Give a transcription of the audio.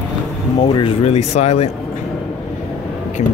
Motor is really silent. You can